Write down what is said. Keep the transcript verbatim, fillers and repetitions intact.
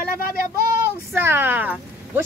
Levar minha bolsa! Vou